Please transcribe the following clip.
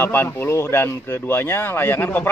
80 dan keduanya layangan Kopra.